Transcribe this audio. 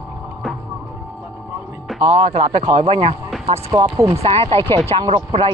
អូត្រឡប់ទៅក្រោយវិញអត់ស្គាល់ភូមិសាស្ត្រតែគេចង់រុកព្រៃ។